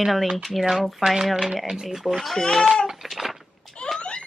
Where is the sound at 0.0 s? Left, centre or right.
Centre.